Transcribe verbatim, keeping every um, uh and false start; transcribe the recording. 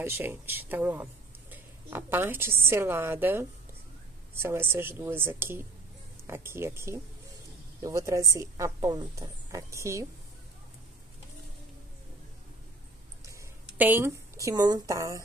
Gente, então, ó, a parte selada são essas duas aqui, aqui, aqui. Eu vou trazer a ponta aqui. Tem que montar.